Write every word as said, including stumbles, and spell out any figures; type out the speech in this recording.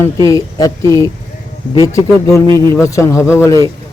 একটি ব্যতিক্রমধর্মী নির্বাচন হবে বলে।